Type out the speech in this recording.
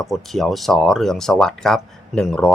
กตเขียวสอเรืองสวัสดิ์ครับ